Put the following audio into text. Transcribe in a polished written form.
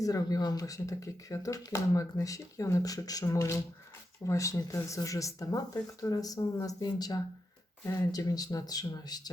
Zrobiłam właśnie takie kwiatuszki na magnesiki. One przytrzymują właśnie te wzorzyste maty, które są na zdjęcia 9 na 13.